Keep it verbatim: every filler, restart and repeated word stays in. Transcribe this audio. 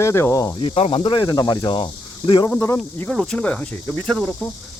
돼요. 이 따로 만들어야 된단 말이죠. 근데 여러분들은 이걸 놓치는 거예요, 항시. 여기 밑에도 그렇고.